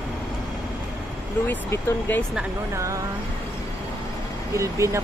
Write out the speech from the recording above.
Louis Vuitton guys na ano na LV na.